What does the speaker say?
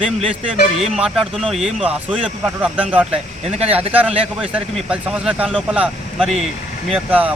ఉదయం లేస్తే మీరు ఏం మాట్లాడుతున్నారు, ఏం సోయి తప్పి మాట్లాడుతున్నారు అర్థం కావట్లే. ఎందుకంటే అధికారం లేకపోయేసరికి మీ 10 సంవత్సరాల కాలం లోపల మరి మీ యొక్క